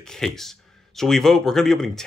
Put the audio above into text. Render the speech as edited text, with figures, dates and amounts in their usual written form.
Case. So we're going to be opening